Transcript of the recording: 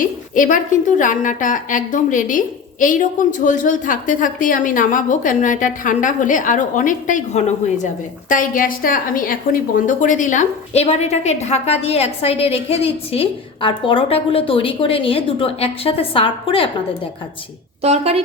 এবার কিন্তু রান্নাটা একদম রেডি। এই রকম ঝোল ঝোল থাকতে থাকতেই আমি নামাবো, কেননা এটা ঠান্ডা হলে আরও অনেকটাই ঘন হয়ে যাবে। তাই গ্যাসটা আমি এখনই বন্ধ করে দিলাম। এবার এটাকে ঢাকা দিয়ে এক সাইডে রেখে দিচ্ছি, আর পরোটাগুলো তৈরি করে নিয়ে দুটো একসাথে সার্ভ করে আপনাদের দেখাচ্ছি। তরকারি।